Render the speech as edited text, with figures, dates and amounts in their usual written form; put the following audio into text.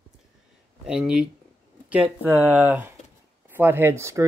And you get the flathead screw.